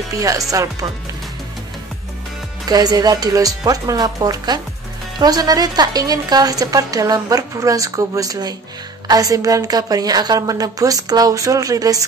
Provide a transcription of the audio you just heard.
Pihak Salzburg. Gazzetta dello Sport melaporkan, Rossoneri tak ingin kalah cepat dalam perburuan Szoboszlai. AC Milan kabarnya akan menebus klausul rilis.